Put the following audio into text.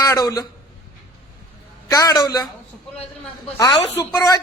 अडवलं का अडवलं? अहो, सुपरवायझर.